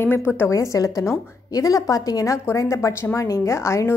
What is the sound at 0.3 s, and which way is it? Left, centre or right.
A woman's voice, left.